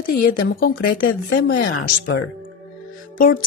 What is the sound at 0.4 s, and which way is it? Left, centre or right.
Speech, left.